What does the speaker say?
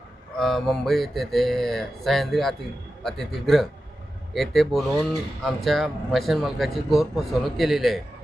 मुंबई येथे ते सह्याद्री अतिथीगृह येथे बोलवून आमच्या मशीन मालकाची घोर फसवणूक केलेली आहे.